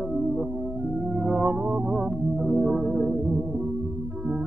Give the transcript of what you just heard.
Signala pe' me.